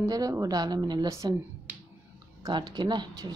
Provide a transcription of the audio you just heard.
अंदर वो डाला मैंने लहसुन काट के ना।